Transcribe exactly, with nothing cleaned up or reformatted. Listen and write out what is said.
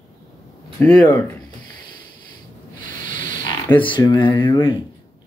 Leon, dad Soomaali weyn.